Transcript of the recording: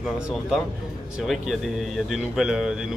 Dans son temps. C'est vrai qu'il y a des nouvelles.